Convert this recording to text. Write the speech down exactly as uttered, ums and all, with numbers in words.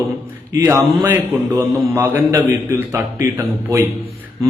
ഈ അമ്മയെ കൊണ്ടുവന്ന് മകന്റെ വീട്ടിൽ തട്ടിയിട്ടങ്ങ് പോയി.